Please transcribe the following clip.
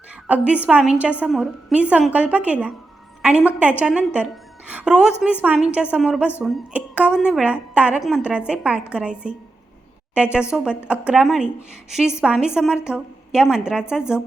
अगदी स्वामींच्या समोर मी संकल्प केला आणि मग त्याच्यानंतर रोज मी स्वामींच्या समोर बसून 51 वेळा तारक मंत्राचे पाठ करायचे. त्याच्यासोबत 11 माळी श्री स्वामी समर्थ या मंत्राचा जप.